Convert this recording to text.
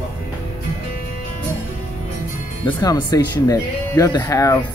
This conversation that you have to have.